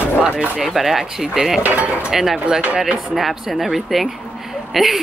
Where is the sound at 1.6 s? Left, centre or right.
Right.